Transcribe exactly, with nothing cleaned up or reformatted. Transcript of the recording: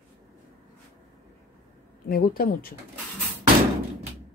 Me gusta mucho.